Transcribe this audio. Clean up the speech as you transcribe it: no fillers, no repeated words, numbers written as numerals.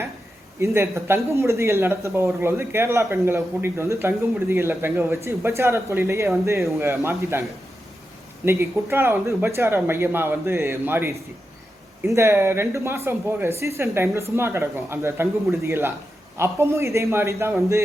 இந்த தங்கும் விடுதிகள் நடத்துபவர்கள் வந்து கேரளா பெண்களை கூட்டிகிட்டு வந்து தங்கும் விடுதிகளில் தங்க வச்சு விபச்சார தொழிலையே வந்து இவங்க மாற்றிட்டாங்க. இன்றைக்கி குற்றாலம் வந்து விபச்சார மையமாக வந்து மாறிடுச்சு. இந்த 2 மாதம் போக சீசன் டைமில் சும்மா கிடக்கும் அந்த தங்கும் விடுதிகள்லாம். அப்பவும் இதே மாதிரி தான் வந்து.